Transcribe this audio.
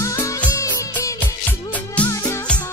लेकिन भुला न।